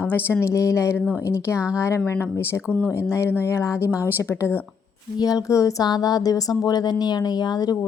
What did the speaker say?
അവശനിലയിലായിരുന്നു. എനിക്ക് ആഹാരം വേണം, വിശക്കുന്നു എന്നായിരുന്നു അയാൾ ആദ്യം ആവശ്യപ്പെട്ടത്. ഇയാൾക്ക് ഒരു സാധാ ദിവസം പോലെ തന്നെയാണ്. യാതൊരു.